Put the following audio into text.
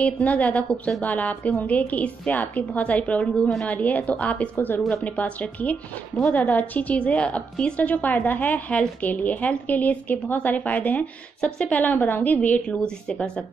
इतना ज़्यादा खूबसूरत बाल आपके होंगे कि इससे आपकी बहुत सारी प्रॉब्लम दूर होने वाली है। तो आप इसको ज़रूर अपने पास रखिए, बहुत ज़्यादा अच्छी चीज़ है। अब तीसरा जो फ़ायदा है हेल्थ के लिए, हेल्थ के लिए इसके बहुत सारे फ़ायदे हैं। सबसे पहला मैं बताऊंगी वेट लूज़ इससे कर सकते।